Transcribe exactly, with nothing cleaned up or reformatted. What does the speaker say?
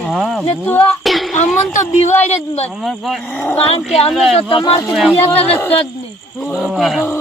ને તું આ અમન તો બીવાડે જ મત, કારણ કે અમે તો તમારથી બિયાતા જ નહીં.